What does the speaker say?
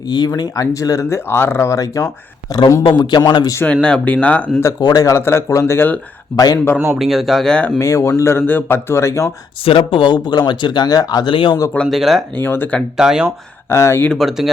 Evening 5லேருந்து 6:30 வரைக்கும். ரொம்ப முக்கியமான விஷயம் என்ன அப்படின்னா, இந்த கோடை காலத்தில் குழந்தைகள் பயன்பெறணும் அப்படிங்கிறதுக்காக மே 1லேருந்து 10 வரைக்கும் சிறப்பு வகுப்புகளும் வச்சுருக்காங்க. அதுலேயும் உங்கள் குழந்தைகளை நீங்கள் வந்து கட்டாயம் ஈடுபடுத்துங்க.